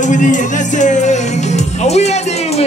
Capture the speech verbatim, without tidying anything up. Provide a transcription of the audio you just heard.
With the energy. And we are dealing.